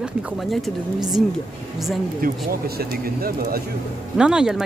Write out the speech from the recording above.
Que Micromania était devenu Zing. Zing. T'es au courant que s'il y a des Gundam, adieu. Non, non, il y a le